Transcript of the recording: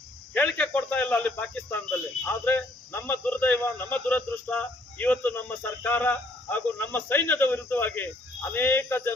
ಹೇಳಿಕೆ ಕೊಡ್ತಾ ಇಲ್ಲ ಅಲ್ಲಿ ಪಾಕಿಸ್ತಾನದಲ್ಲಿ. ಆದ್ರೆ ನಮ್ಮ ದುರ್ದೈವ, ನಮ್ಮ ದುರದೃಷ್ಟ, ಇವತ್ತು ನಮ್ಮ ಸರ್ಕಾರ ಹಾಗೂ ನಮ್ಮ ಸೈನ್ಯದ ವಿರುದ್ಧವಾಗಿ ಅನೇಕ ಜನ.